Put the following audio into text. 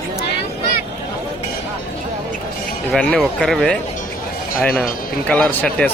ఇవన్నీ ఒక్కరివే. ఆయన pink colour shirt.